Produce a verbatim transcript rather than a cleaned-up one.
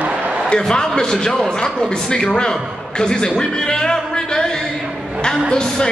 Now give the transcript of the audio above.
If I'm Mister Jones, I'm gonna be sneaking around because he said, we meet every day at the same.